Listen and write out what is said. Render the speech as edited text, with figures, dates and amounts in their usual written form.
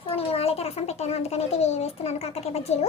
So నేను ఇవాళ అయితే రసం పెట్టాను, అందుకని అయితే వేస్తున్నాను కాకరకాయ బజ్జీలు.